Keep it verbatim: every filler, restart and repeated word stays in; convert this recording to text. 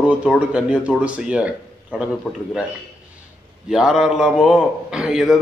கௌரவத்தோடு கண்ணியத்தோடு செய்ய கடமைப்பட்டிருக்கிறேன். யார் யாரெல்லாமோ எதை.